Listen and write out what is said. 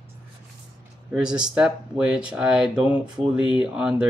There's a step which I don't fully